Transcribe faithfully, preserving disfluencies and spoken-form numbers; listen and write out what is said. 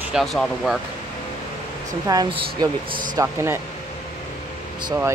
She does all the work. Sometimes you'll get stuck in it. So like.